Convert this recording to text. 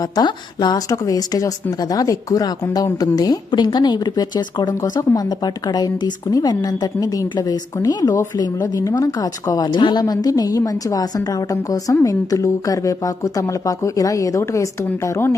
తర్వాత లాస్ట్ ఒక వేస్టేజ్ వస్తుంది కదా, అది ఎక్కువ రాకుండా ఉంటుంది. ఇప్పుడు ఇంకా నెయ్యి ప్రిపేర్ చేసుకోవడం కోసం ఒక మందపాటి కడాయిని తీసుకుని వెన్నంతటిని దీంట్లో వేసుకుని లో ఫ్లేమ్ లో దీన్ని మనం కాచుకోవాలి. చాలా మంది నెయ్యి మంచి వాసన రావడం కోసం మెంతులు, కరివేపాకు, తమలపాకు ఇలా ఏదో ఒకటి వేస్తూ ఉంటారు.